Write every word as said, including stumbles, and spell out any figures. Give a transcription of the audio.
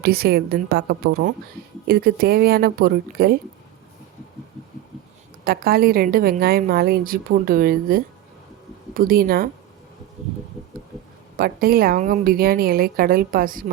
எப்படி செய்கிறதுன்னு பார்க்க போகிறோம். இதுக்கு தேவையான பொருட்கள்: தக்காளி ரெண்டு, வெங்காயம் நாலு, இஞ்சி பூண்டு விழுது, புதினா, பட்டை, லவங்கம், பிரியாணி இலை, கடல் பாசி.